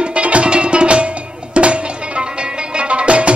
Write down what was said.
(no speech)